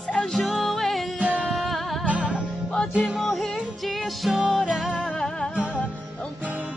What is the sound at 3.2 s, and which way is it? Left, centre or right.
Music, centre.